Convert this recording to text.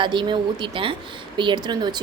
அதையுமே ஊற்றிட்டேன். இப்போ எடுத்துகிட்டு வந்து வச்சு.